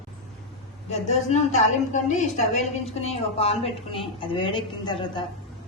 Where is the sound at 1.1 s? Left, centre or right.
Centre.